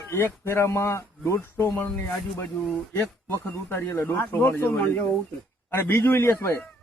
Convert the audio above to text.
એક ફેરામાં 150 મણની આજુબાજુ એક વખત ઉતારી એટલે 150 મણ જેવો 150 મણ જેવો ઉતરે. અને બીજું ઇલિયાસભાઈ.